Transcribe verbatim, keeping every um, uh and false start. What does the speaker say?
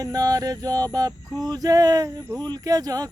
নার জবাব খুঁজে ভুলকে।